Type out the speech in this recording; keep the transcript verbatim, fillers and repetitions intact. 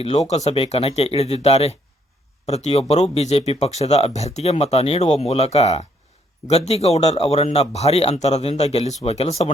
ಲೋಕಸಭೆ ಕಣಕ್ಕೆ ಇಳಿದಿದ್ದಾರೆ. ಪ್ರತಿಯೊಬ್ಬರೂ ಬಿಜೆಪಿ ಪಕ್ಷದ ಅಭ್ಯರ್ಥಿಗೆ ಮತ ನೀಡುವ ಮೂಲಕ ಗದ್ದಿಗೌಡರ್ ಅವರನ್ನು ಭಾರಿ ಅಂತರದಿಂದ ಗೆಲ್ಲಿಸುವ ಕೆಲಸವನ್ನು.